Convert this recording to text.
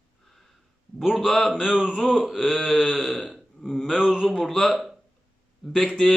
Burada mevzu burada bekleye.